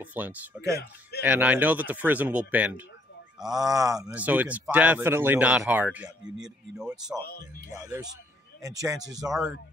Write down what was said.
Flints. Okay. And I know that the frizzen will bend. So it's definitely not hard. Yeah, you know it's soft then. Yeah, and chances are